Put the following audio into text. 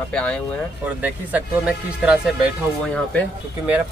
पे आए हुए हैं। और देख ही सकते हो मैं किस तरह से बैठा हुआ हूँ यहाँ पे, क्योंकि मेरा।